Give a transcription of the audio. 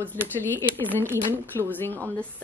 Literally, it isn't even closing on this.